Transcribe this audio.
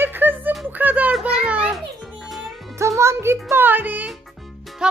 Kızdın bu kadar bana? Ben de gideyim. Tamam, git bari.